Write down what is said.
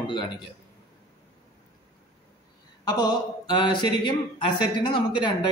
കാണിക്കുക. അപ്പോൾ ശരിക്കും അസറ്റിനെ നമുക്ക് രണ്ടായിട്ട്